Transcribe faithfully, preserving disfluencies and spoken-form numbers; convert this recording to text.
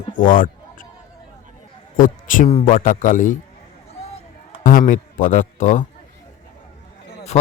Word, পশ্চিম বাটাখালী, আহমেদ পদার্থ।